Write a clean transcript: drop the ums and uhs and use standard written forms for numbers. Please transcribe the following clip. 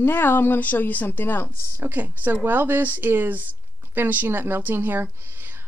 Now I'm going to show you something else. Okay, so while this is finishing up melting here,